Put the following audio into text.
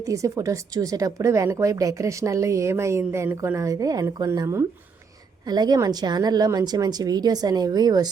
తీసి ఫొటోస్ చూసేటప్పుడు వెనక వైపు డెకరేషన్లో ఏమైంది అనుకున్నాము. అలాగే మన ఛానల్లో మంచి మంచి వీడియోస్ అనేవి.